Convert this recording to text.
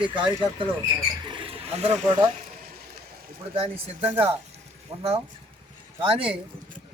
కార్యకర్తలు అందరూ కూడా ఇప్పుడు దానికి సిద్ధంగా ఉన్నాం. కానీ